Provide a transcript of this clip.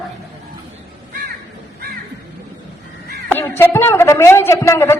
ఇవి చెప్పినాం కదా, మేమే చెప్పినాం కదా.